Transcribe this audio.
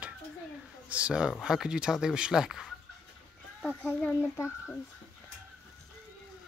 So, how could you tell they were Schleck? Because on the buttons.